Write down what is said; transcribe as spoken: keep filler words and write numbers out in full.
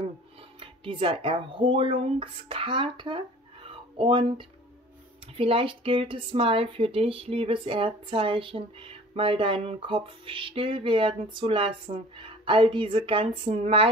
Dieser Erholungskarte. Und vielleicht gilt es mal für dich, liebes Erdzeichen, mal deinen Kopf still werden zu lassen, all diese ganzen